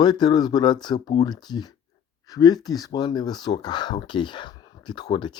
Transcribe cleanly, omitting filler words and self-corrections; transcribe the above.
Давайте розбиратися по ульті. Швидкість мани висока. Окей, підходить.